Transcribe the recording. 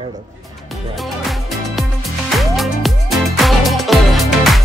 Right.